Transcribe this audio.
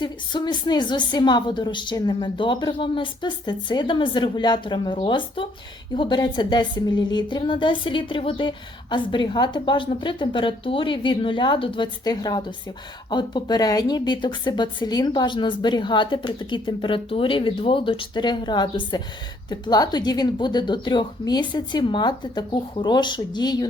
Сумісний з усіма водорозчинними добривами, з пестицидами, з регуляторами росту. Його береться 10 мл на 10 літрів води, а зберігати бажано при температурі від 0 до 20 градусів. А от попередній бітоксибацилін бажано зберігати при такій температурі від 2 до 4 градуси тепла, тоді він буде до 3 місяців мати таку хорошу дію.